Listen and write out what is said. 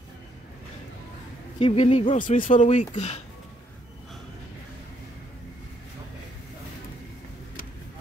Keep getting these groceries for the week.